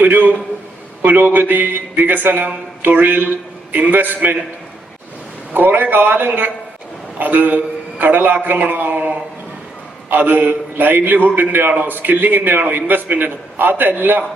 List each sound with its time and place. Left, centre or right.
0.0 s a man's voice: right
5.5 s a man's voice: right
10.1 s a man's voice: right